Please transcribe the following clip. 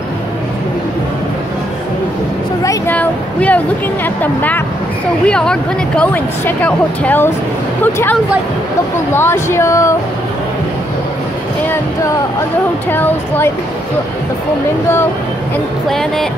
So right now, we are looking at the map. So we are gonna go and check out hotels. Hotels like the Bellagio and other hotels like the Flamingo and Planet.